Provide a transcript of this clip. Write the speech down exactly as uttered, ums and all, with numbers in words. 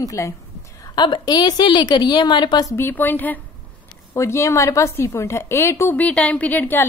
निकला है। अब ए से लेकर ये हमारे पास बी पॉइंट है और ये हमारे पास सी पॉइंट है। A to B time period क्या?